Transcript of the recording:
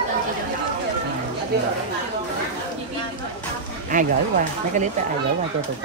Ai gửi qua mấy cái clip đó, ai gửi qua cho tụi?